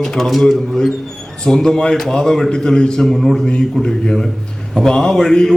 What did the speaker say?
കടന്നു വരുന്നത് സ്വന്തമായി പാത വെട്ടിത്തെളിയിച്ച് മുന്നോട്ട് നീങ്ങിക്കൊണ്ടിരിക്കുകയാണ്. അപ്പോൾ ആ വഴിയിലൂടെ.